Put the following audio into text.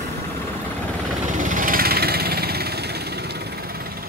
(no speech)